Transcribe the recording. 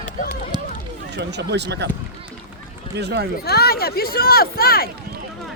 Нічого, нічого, ближче, Макар. Між нами. Саня, пішов, Сань!